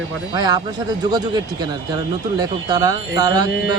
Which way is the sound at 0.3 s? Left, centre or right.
Centre.